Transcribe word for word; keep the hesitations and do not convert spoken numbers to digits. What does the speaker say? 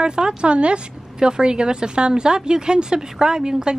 Our thoughts on this, feel free to give us a thumbs up. You can subscribe. You can click